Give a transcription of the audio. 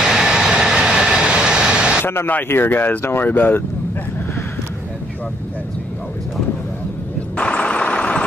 Pretend I'm not here, guys. Don't worry about it. And show off your tattoo, you always have to do that.